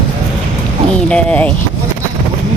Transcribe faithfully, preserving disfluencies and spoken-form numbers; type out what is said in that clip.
นี่เลย